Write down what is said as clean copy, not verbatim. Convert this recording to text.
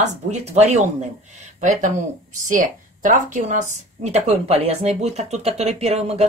Будет вареным. Поэтому все травки у нас не такой он полезный будет, как тот, который первый мы готовили.